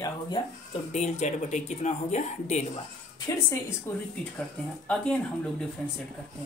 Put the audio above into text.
क्या हो गया, तो डेल जेड बटे कितना हो गया, डेल वाई। फिर से इसको रिपीट करते हैं, अगेन हम लोग डिफ्रेंशिएट करते हैं।